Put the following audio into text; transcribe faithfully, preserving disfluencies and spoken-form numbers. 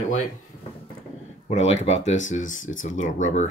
Light. What I like about this is it's a little rubber.